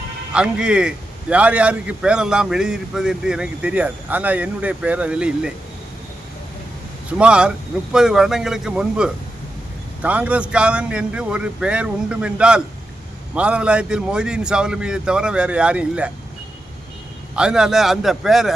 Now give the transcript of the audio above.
அங்கு யார் யாருக்கு பேரெல்லாம் எழுதியிருப்பது என்று எனக்கு தெரியாது. ஆனால் என்னுடைய பெயர் அதில் இல்லை. சுமார் 30 வருடங்களுக்கு முன்பு காங்கிரஸ்காரன் என்று ஒரு பெயர் உண்டும் என்றால் மாதவலாயத்தில் மொய்தீன் சாவலுமீதை தவிர வேறு யாரும் இல்லை. அதனால் அந்த பேரை